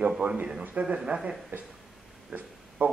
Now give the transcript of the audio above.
Pues miren, ustedes me hacen esto. Les pongo